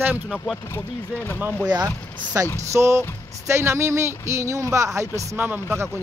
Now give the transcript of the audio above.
Time tunakuwa tuko busy na mambo ya site. So stay na mimi, hii nyumba haitosimama mpaka kwenye.